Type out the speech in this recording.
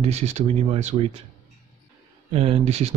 This is to minimize weight. And this is